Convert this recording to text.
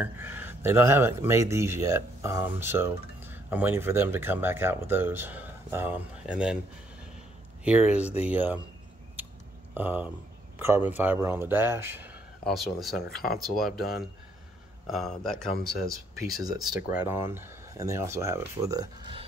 They haven't made these yet, so I'm waiting for them to come back out with those. And then here is the carbon fiber on the dash. Also in the center console I've done. That comes as pieces that stick right on, and they also have it for the